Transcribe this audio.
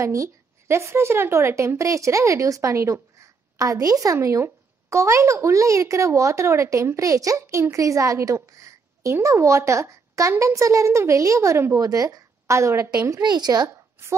பண்ணி ரெஃப்ரிஜரண்ட்டோட டெம்பரேச்சரை ரெடியூஸ் பண்ணிடும். அதே சமயம் காயில் உள்ளே இருக்கிற வாட்டரோட டெம்பரேச்சர் இன்க்ரீஸ் ஆகிடும். இந்த வாட்டர் கண்டென்சர்லேருந்து வெளியே வரும்போது அதோட டெம்பரேச்சர்